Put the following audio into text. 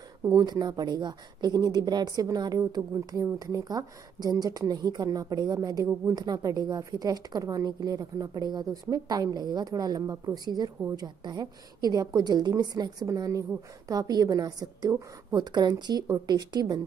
गूंथना पड़ेगा। लेकिन यदि ब्रेड से बना रहे हो तो गूंथने वूंथने का झंझट नहीं करना पड़ेगा, मैदे को गूंथना पड़ेगा, फिर रेस्ट करवाने के लिए रखना पड़ेगा, तो उसमें टाइम लगेगा, थोड़ा लंबा प्रोसीजर हो जाता है। यदि आपको जल्दी में स्नैक्स बनाने हो तो आप ये बना सकते हो, बहुत क्रंची और टेस्टी बनते।